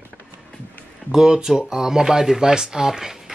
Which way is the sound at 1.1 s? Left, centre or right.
Centre.